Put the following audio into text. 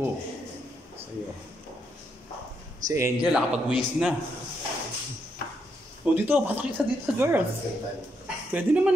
Oh, sa'yo. Si Angel, nakapag-wish na. Oh, dito, pasok isa dito sa girls. Pwede naman.